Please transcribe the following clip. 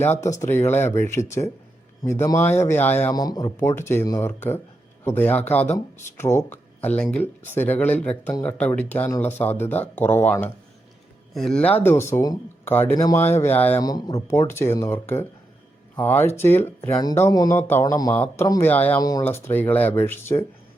ഇല്ലാത്ത സ്ത്രീകളെ അപേക്ഷിച്ച് മിതമായ വ്യായാമം റിപ്പോർട്ട് ചെയ്യുന്നവർക്ക് ഹൃദയാഘാതം, സ്ട്രോക്ക് അല്ലെങ്കിൽ സിരകളിൽ രക്തം കട്ടപിടിക്കാനുള്ള സാധ്യത കുറവാണ്. എല്ലാ ദിവസവും കഠിനമായ വ്യായാമം റിപ്പോർട്ട് ചെയ്യുന്നവർക്ക് ആഴ്ചയിൽ രണ്ടോ മൂന്നോ തവണ മാത്രം വ്യായാമമുള്ള സ്ത്രീകളെ അപേക്ഷിച്ച്.